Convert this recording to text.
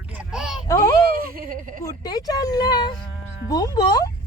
ओ, कुठे चालला? Boom boom.